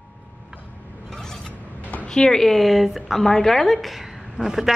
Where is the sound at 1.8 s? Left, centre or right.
Left.